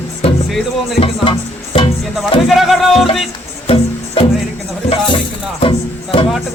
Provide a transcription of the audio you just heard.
ചെയ്തു പോന്നിരിക്കുന്ന എന്റെ വടകര കർണമൂർത്തി ഇരിക്കുന്ന തറവാട്ട്.